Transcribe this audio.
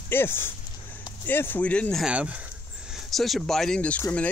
If we didn't have such abiding discrimination.